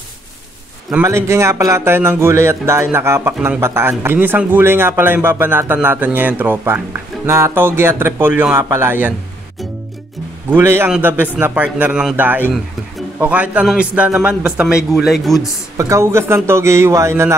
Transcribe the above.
Namalengke nga pala tayo ng gulay at daing nakapak ng Bataan. Ginisang gulay nga pala yung babanatan natin ngayon, tropa. Na toge at repolyo nga pala yan. Gulay ang the best na partner ng daing. O kahit anong isda naman, basta may gulay, goods. Pagkahugas ng toge, hiwain na.